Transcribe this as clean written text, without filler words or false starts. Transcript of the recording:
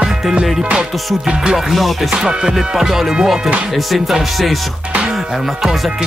Te le riporto su di un bloc note, stroppe le parole vuote e senza un senso. È una cosa che